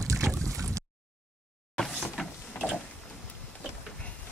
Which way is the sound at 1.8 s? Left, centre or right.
Centre.